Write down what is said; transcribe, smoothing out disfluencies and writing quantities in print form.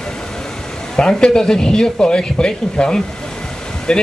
Danke, dass ich hier vor euch sprechen kann. Denn